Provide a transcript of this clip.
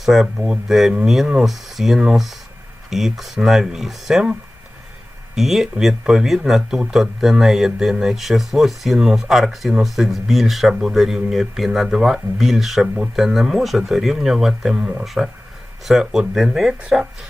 Це буде мінус синус х на 8. І, відповідно, тут одне єдине число, синус, арксинус х більше буде рівнює π на 2, більше бути не може, дорівнювати може. Це одиниця.